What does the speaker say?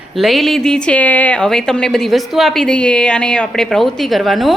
લઈ લીધી છે. હવે તમને બધી વસ્તુ આપી દઈએ અને આપણે પ્રવૃત્તિ કરવાનું.